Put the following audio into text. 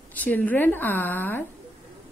Children are